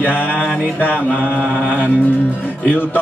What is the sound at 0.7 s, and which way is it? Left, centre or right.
Speech, left.